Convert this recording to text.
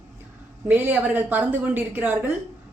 மேலே அவர்கள் பறந்து கொண்டிருக்கிறார்கள்.